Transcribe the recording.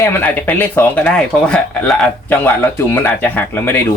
มันอาจจะเป็นเลข2ก็ได้ เพราะว่าจังหวะเราจุ่มมันอาจจะหักเราไม่ได้ดู